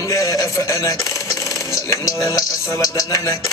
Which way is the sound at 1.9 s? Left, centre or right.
Left.